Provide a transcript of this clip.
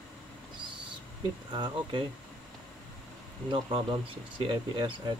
Speed, okay, no problem. 60 FPS. I